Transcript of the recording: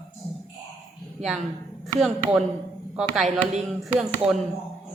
อย่างเครื่องกลกอไก่ลอลิง เครื่องกล